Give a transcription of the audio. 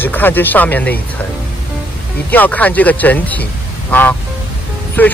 只看这上面那一层，一定要看这个整体啊。所以。